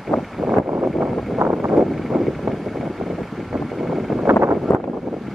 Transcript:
(no speech)